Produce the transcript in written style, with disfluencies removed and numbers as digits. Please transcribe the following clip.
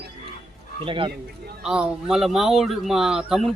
మళ్ళీ మావోడు మా తమ్ముడు.